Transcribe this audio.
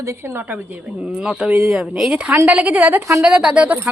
দেখছে 9টা বেজে যাবে। 9টা বেজে যাবে না। এই যে ঠান্ডা লেগেছে যাদের ঠান্ডা যায় তাদের তো।